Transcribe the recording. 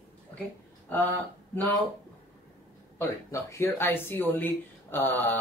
Okay, now, all right, now here I see only